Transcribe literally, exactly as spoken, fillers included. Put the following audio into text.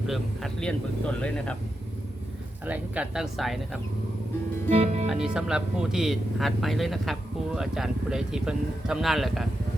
เริ่มหัดเรียนเบื้องต้นเลยนะครับ อะไรคือการตั้งสายนะครับ อันนี้สำหรับผู้ที่หัดใหม่เลยนะครับ ผู้อาจารย์ผู้ใดที่เพิ่นทำงานแล้วก็